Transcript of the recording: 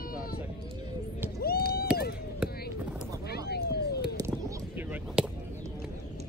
5 seconds. You're right.